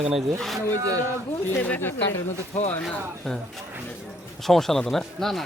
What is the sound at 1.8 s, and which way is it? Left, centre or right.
Speech, left.